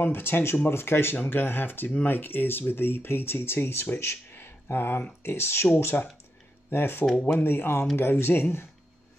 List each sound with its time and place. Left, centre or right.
0.0 s speech: left
1.1 s speech: left
5.9 s speech: left
6.7 s speech: left